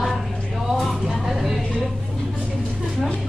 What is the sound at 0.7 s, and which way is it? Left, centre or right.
Vehicle, centre.